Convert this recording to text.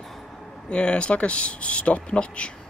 Yeah, it's like a stop notch.